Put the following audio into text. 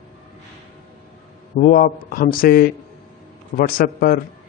वो आप हमसे व्हाट्सएप पर।